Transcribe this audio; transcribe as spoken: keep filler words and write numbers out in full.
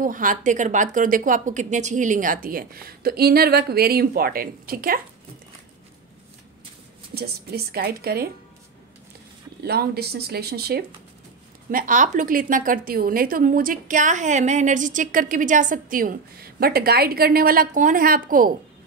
हाथ देकर बात करो, देखो आपको कितनी अच्छी हीलिंग आती है। तो inner work very important, ठीक है। Just please guide करें। Long distance relationship, मैं आप लोग के लिए इतना करती हूँ, नहीं तो मुझे क्या है, मैं एनर्जी चेक करके भी जा सकती हूँ, बट गाइड करने वाला कौन है आपको?